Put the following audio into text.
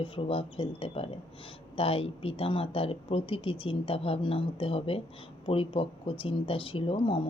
প্রভাব ফেলতে পারে। তাই পিতামাতার প্রতিটি চিন্তাভাবনা হতে হবে পরিপক্ক, চিন্তাশীল ও।